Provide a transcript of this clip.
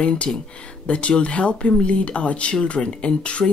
Parenting, that you'll help him lead our children and train.